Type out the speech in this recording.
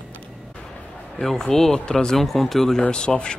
Eu vou trazer um conteúdo de Airsoft.